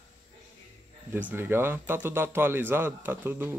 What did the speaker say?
Desligar. Tá tudo atualizado, tá tudo.